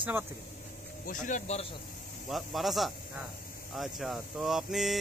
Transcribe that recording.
কৃষ্ণাবাদ থেকে। বসিরহাট বারাসাত। বারাসাত? হ্যাঁ। আচ্ছা, তো আপনি